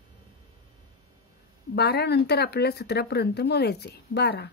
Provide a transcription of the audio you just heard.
12 नंतर आपल्याला 17पर्यंत मोजायचे. 12.